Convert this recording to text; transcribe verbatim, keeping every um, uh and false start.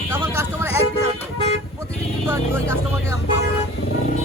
তখন কাস্টমার একদিন আসবে, প্রতিদিন কিন্তু আর ওই কাস্টমারকে আমি পাবো না।